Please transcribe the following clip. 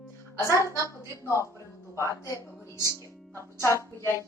А зараз нам потрібно приготувати горішки. На початку я